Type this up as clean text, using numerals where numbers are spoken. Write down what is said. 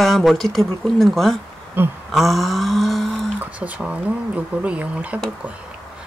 멀티탭을 꽂는 거야? 응. 아. 그래서 저는 요거를 이용을 해볼 거예요.